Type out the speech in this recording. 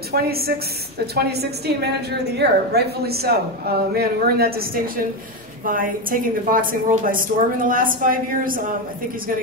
The 2016 Manager of the Year, rightfully so. Man, who earned that distinction by taking the boxing world by storm in the last 5 years. I think he's going to